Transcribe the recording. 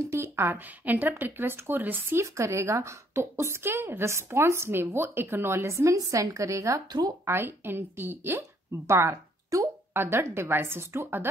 INTR interrupt request को receive करेगा तो उसके रिस्पॉन्स में वो एक्नॉलेजमेंट सेंड करेगा through INTA bar to other devices, to other।